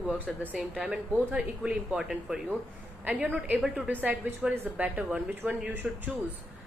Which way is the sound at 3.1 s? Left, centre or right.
Right.